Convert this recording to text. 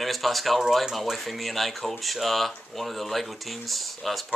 My name is Pascal Roy. My wife Amy and I coach one of the Lego teams as part